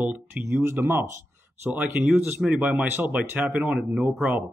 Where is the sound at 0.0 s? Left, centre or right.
Right.